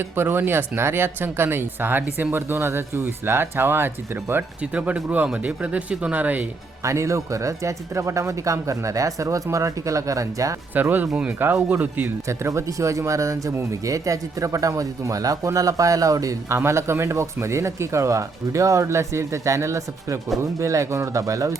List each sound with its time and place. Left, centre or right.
0.0 s speech: right
6.8 s speech: right
10.8 s speech: right
11.3 s speech: right
12.3 s speech: right